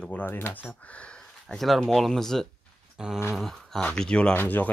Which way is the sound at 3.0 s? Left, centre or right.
Centre.